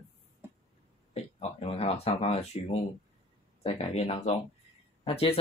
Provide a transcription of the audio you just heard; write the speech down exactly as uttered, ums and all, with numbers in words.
哎，好，有没有看到上方的曲目在改变当中？那接着。